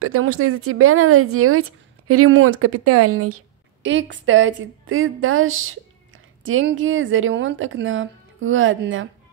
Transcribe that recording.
Потому что из-за тебя надо делать ремонт капитальный. И, кстати, ты дашь деньги за ремонт окна. Ладно.